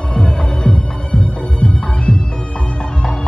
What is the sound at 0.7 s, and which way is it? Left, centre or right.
Music, left.